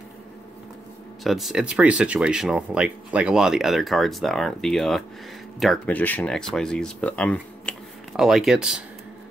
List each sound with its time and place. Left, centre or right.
1.2 s speech: centre